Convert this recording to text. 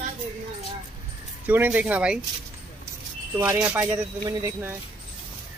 क्यों नहीं देखना भाई? तुम्हारे यहाँ पाए जाते तो तुम्हें नहीं देखना है।